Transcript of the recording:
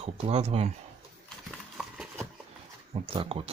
Укладываем вот так вот.